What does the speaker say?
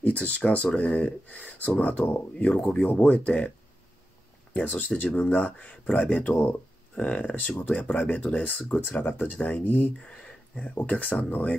いつしかその後、喜びを覚えて、いや、そして自分がプライベート、仕事やプライベートですっごい辛かった時代に、お客さんの笑